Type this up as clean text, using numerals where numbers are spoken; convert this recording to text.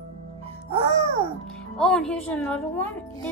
Oh, and here's another one.